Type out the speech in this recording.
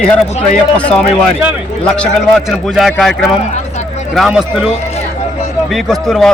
హరిహరపుత్ర అయ్యప్ప స్వామి వారి లక్ష బిల్వార్చన పూజా కార్యక్రమం గ్రామస్తులు బి కొత్తూరు.